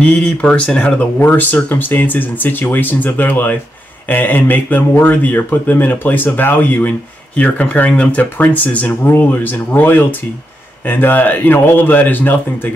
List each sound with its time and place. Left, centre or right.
0.0 s speech: centre